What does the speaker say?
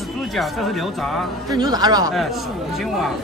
猪脚，这是牛杂，这是牛杂是吧？哎，15斤碗。